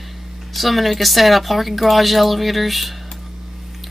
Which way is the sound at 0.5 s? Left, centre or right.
Centre.